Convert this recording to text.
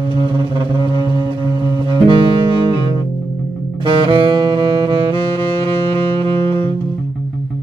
(no speech)